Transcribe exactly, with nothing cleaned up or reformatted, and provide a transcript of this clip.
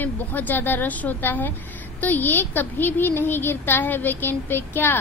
बहुत ज़्यादा रश होता है, तो ये कभी भी नहीं गिरता है वीकेंड पे। क्या?